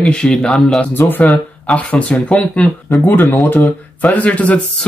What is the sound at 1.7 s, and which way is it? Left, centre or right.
Speech, left.